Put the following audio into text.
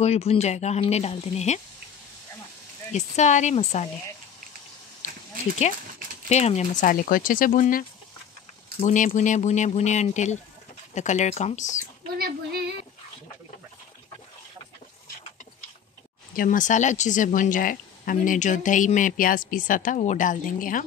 गोश्त भुन जाएगा, हमने डाल देने हैं ये सारे मसाले, ठीक है। फिर हमने मसाले को अच्छे से भूनना है, भुने भुने भुने भुने until the colour comes. जब मसाला अच्छे से भुन जाए, हमने जो दही में प्याज पीसा था वो डाल देंगे। हाँ।